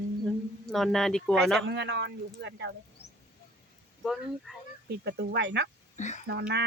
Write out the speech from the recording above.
นอนนาดีกว่าเนาะ ไผจะเมือนอนอยู่เรือนเจ้าเด้ บ่มีไผ ปิดประตูไว้เนาะ นอนนา